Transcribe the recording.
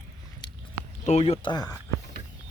โตโยต้า